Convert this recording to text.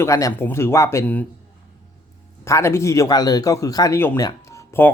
ยวกันเนี่ยผมถือว่าเป็น พระในพิธีเดียวกันเลย ก็คือค่านิยมเนี่ยพอ